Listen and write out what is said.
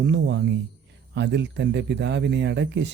കുന്നുവാങ്ങി അതിൽ തന്റെ പിതാവിനെ അടക്കിയ.